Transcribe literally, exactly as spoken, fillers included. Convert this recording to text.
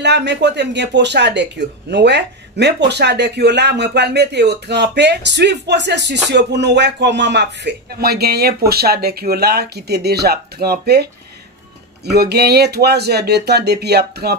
La, men kote m gen po chadèk yo. Nou wè? Men po chadèk yo la, mwen pral mete yo tranpe. Suiv pwosesis yo pou nou wè kòman m ap fè. Mwen genyen po chadèk yo la ki te deja tranpe. Yo genyen twa zè de tan depi ap tranpe.